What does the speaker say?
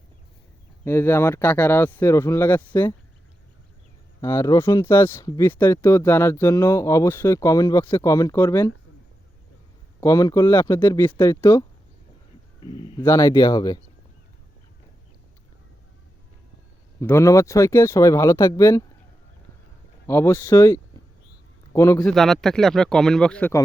এই যে আমার কাকারা হচ্ছে রসুন লাগাচ্ছে। আর রসুন চাষ বিস্তারিত জানার জন্য অবশ্যই কমেন্ট বক্সে কমেন্ট করবেন। কমেন্ট করলে আপনাদের বিস্তারিত জানাই দেওয়া হবে। ধন্যবাদ সবাইকে, সবাই ভালো থাকবেন। অবশ্যই কোনো কিছু জানার থাকলে আপনারা কমেন্ট বক্সে কমেন্ট।